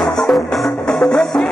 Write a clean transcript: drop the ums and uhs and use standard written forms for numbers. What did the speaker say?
(no speech)